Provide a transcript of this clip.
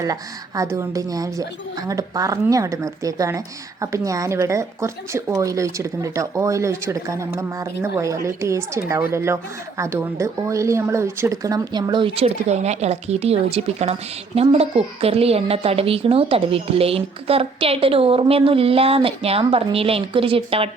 അതുകൊണ്ട് ഞാൻ അങ്ങോട്ട് പറഞ്ഞങ്ങോട്ട് നിർത്തിയേക്കാണ്. അപ്പം ഞാനിവിടെ കുറച്ച് ഓയിൽ ഒഴിച്ചെടുക്കുന്നുണ്ട് കേട്ടോ. ഓയിൽ ഒഴിച്ചെടുക്കാൻ നമ്മൾ മറന്നു പോയാൽ ടേസ്റ്റ് ഉണ്ടാവില്ലല്ലോ. അതുകൊണ്ട് ഓയിൽ നമ്മൾ ഒഴിച്ചെടുക്കണം. നമ്മൾ ഒഴിച്ചെടുത്ത് കഴിഞ്ഞാൽ ഇളക്കിയിട്ട് യോജിപ്പിക്കണം. നമ്മുടെ കുക്കറിൽ എണ്ണ തടവിക്കണോ തടവിയിട്ടില്ലേ, എനിക്ക് കറക്റ്റായിട്ടൊരു ഓർമ്മയൊന്നും ഇല്ലയെന്ന് ഞാൻ പറഞ്ഞില്ല. എനിക്കൊരു ചിട്ടവട്ടം.